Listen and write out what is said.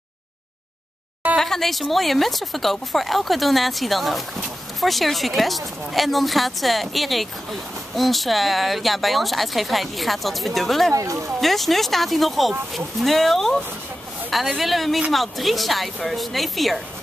Wij gaan deze mooie mutsen verkopen voor elke donatie dan ook. Voor Serious Request. En dan gaat Erik, bij onze uitgeverij, die gaat dat verdubbelen. Dus nu staat hij nog op 0. En dan willen we minimaal 3 cijfers. Nee, 4.